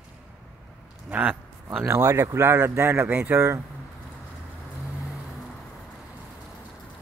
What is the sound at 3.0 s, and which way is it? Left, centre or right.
Speech, centre.